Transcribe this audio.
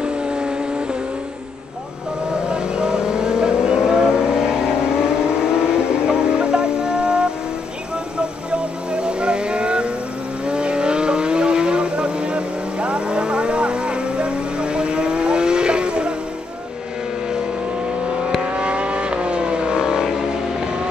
コントロールラインを通過していく。トップタイム2分6秒009、2分6秒009、ヤーコヤマハが HRC の声でトップタイムを出していく。